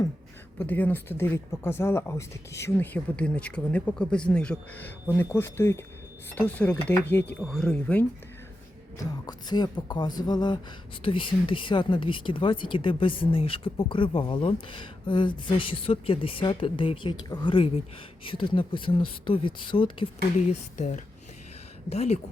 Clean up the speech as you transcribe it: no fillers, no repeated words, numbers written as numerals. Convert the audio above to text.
По 99 показала, а ось такі ще у них є будиночки, вони поки без знижок. Вони коштують 149 гривень. Так, це я показувала. 180 на 220 іде без знижки, покривало за 659 гривень. Що тут написано? 100% полієстер. Далі.